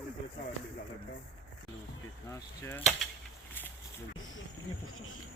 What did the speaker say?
Plus 15. Nie puszczasz.